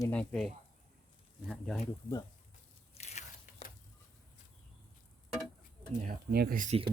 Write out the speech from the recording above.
Midnight Grey นะฮะเดี๋ยวให้ดูกระเบื้อง นะครับนี่คือสีกระ